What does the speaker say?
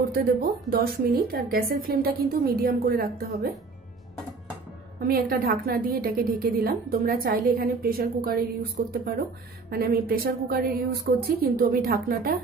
করতে দেবো 10 মিনিট। আর গ্যাসের ফ্লেমটা কিন্তু মিডিয়াম করে রাখতে হবে। আমি একটা ঢাকনা দিয়ে এটাকে ঢেকে দিলাম। তোমরা চাইলে এখানে প্রেসার কুকারের ইউজ করতে পারো, মানে আমি প্রেসার কুকারের ইউজ করছি, কিন্তু আমি ঢাকনাটা